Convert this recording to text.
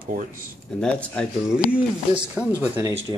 Ports. And that's, I believe this comes with an HDMI.